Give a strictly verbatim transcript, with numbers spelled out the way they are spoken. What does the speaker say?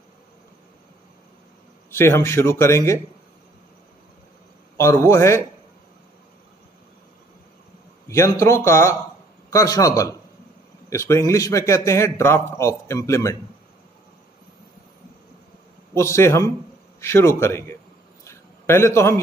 से हम शुरू करेंगे और वो है यंत्रों का कर्षण बल। इसको इंग्लिश में कहते हैं draft of implement. उससे हम शुरू करेंगे। पहले तो हम।